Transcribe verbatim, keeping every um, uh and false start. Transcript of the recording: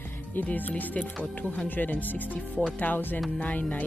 It is listed for two hundred sixty-four thousand nine hundred.